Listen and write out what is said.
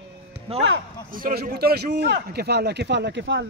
No! Buttalo giù, buttalo giù! Anche fallo, anche fallo, anche fallo.